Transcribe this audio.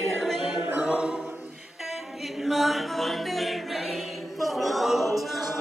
And in my heart they reign for all time.